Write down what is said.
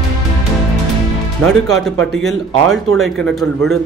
நடுக்காட்டுப்பட்டியில் ஆழ்துளை கிணற்றில் விழுந்து